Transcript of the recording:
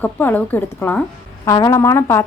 Cup அளவுக்கு எடுத்துக்கலாம். அகலமான